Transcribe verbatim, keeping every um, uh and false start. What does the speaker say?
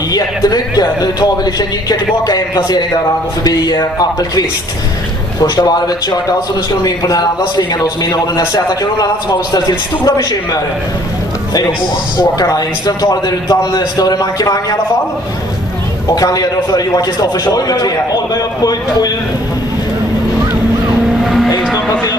Jättemycket. Nu tar väl i och för sig Nykär tillbaka en placering där han går förbi Appelqvist. Första varvet kört alltså. Nu ska de in på den här andra slingan då som innehåller den här Z-kurvan bland annat som har ställt till stora bekymmer. Åkarna. Engström tar det utan större mankemang i alla fall. Och han leder för Johan Kristoffersson nummer tre. Ahlberg upp på två hjul. Engström passerar.